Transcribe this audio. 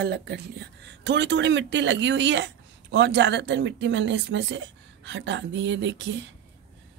अलग कर लिया। थोड़ी थोड़ी मिट्टी लगी हुई है और ज़्यादातर मिट्टी मैंने इसमें से हटा दी है। देखिए।